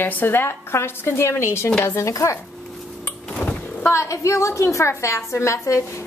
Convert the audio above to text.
So that cross-contamination doesn't occur. But if you're looking for a faster method,